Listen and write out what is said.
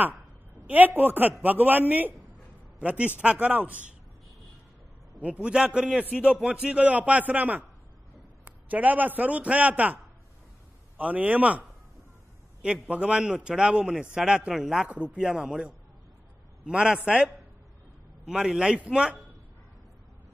એક વખત ભગવાનની પ્રતિષ્ઠા કરાવશ. હું પૂજા કરીને સીધો પહોંચી ગયો અપાસરામાં. ચડાવવા શરૂ થયા હતા અને એમાં એક ભગવાનનો ચડાવો મને 3.5 લાખ રૂપિયામાં મળ્યો. મારા સાહેબ, મારી લાઈફમાં.